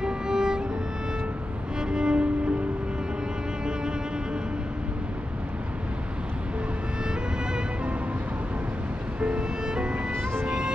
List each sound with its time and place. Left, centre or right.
0.0 s music: centre
1.8 s music: right
9.2 s music: right